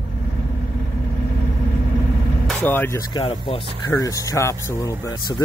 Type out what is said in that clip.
So I just gotta bust Curtis' chops a little bit. So